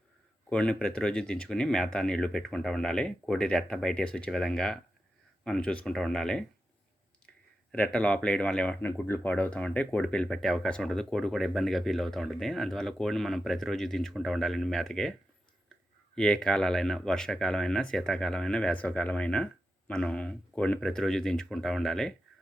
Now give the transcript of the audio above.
కోడిని ప్రతిరోజు దించుకుని మేత నీళ్లు పెట్టుకుంటూ ఉండాలి. కోడి రెట్ట బయటేసి వచ్చే విధంగా మనం చూసుకుంటూ ఉండాలి. రెట్ట లోపల వేయడం వల్ల ఏమంటున్నా గుడ్లు పాడవుతూ ఉంటాయి, కోడి పిల్లి పట్టే అవకాశం ఉంటుంది, కోడి కూడా ఇబ్బందిగా ఫీల్ అవుతూ ఉంటుంది. అందువల్ల కోడిని మనం ప్రతిరోజు దించుకుంటూ ఉండాలండి మేతకి. ఏ కాలాలైనా, వర్షాకాలం అయినా, శీతాకాలం అయినా, వేసవకాలం అయినా మనం కోడిని ప్రతిరోజు దించుకుంటూ ఉండాలి.